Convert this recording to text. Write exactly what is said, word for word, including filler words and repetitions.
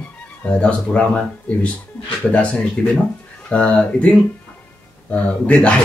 දවස පුරාම ඒ ප්‍රදර්ශනය තිබෙනවා. ඉතින් උදේ දහය.